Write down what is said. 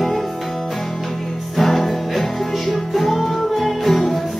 Decided that you go.